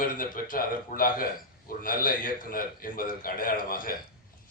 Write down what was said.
பெற்று அதற்குள்ளாக ஒரு நல்ல இயக்குனர் என்பதற்கு அடையாளமாக.